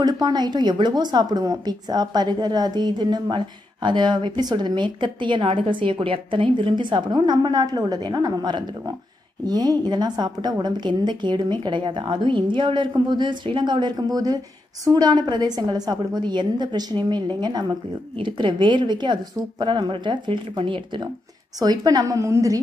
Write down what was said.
கொழுப்பான item எவ்வளவோ சாப்பிடுவோம். Pizza, burger, அது இதுன்னு அதை எப்படி சொல்கிறது, மேற்கத்திய நாடுகள் செய்யக்கூடிய அத்தனையும் விரும்பி சாப்பிடுவோம். நம்ம நாட்டில் உள்ளதையெல்லாம் நம்ம மறந்துடுவோம். ஏன் இதெல்லாம் சாப்பிட்டா உடம்புக்கு எந்த கேடுமே கிடையாது. அதுவும் இந்தியாவில் இருக்கும்போது, ஸ்ரீலங்காவில் இருக்கும்போது, சூடான பிரதேசங்களை சாப்பிடும்போது எந்த பிரச்சனையுமே இல்லைங்க. நமக்கு இருக்கிற வேர்வைக்கு அது சூப்பராக நம்மள்ட்ட ஃபில்டர் பண்ணி எடுத்துடும். ஸோ இப்போ நம்ம முந்திரி.